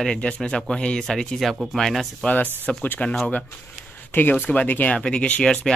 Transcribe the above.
Adjustment आपको है, ये सारी चीज़ें आपको माइनस प्लस सब कुछ करना होगा, ठीक है। उसके बाद देखिए यहाँ पे देखिए शेयर्स पे।